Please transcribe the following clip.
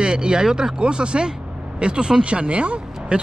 Y hay otras cosas, ¿eh? ¿Estos son Chanel?